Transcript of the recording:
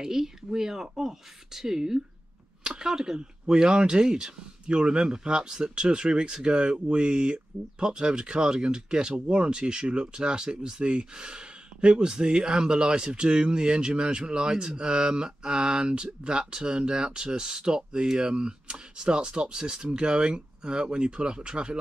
We are off to Cardigan. We are indeed. You'll remember perhaps that 2 or 3 weeks ago we popped over to Cardigan to get a warranty issue looked at. It was the amber light of doom, the engine management light, and that turned out to stop the start-stop system going when you pull up at traffic